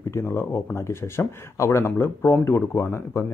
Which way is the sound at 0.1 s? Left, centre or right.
Left.